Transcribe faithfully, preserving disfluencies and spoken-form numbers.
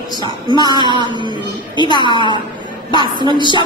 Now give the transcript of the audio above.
Ma iva, basta, non diciamo.